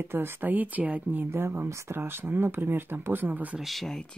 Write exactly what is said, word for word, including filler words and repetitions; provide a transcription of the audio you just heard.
Это стоите одни, да, вам страшно. Ну, например, там поздно возвращаетесь.